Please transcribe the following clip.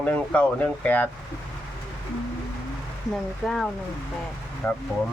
1918 1918 ครับผม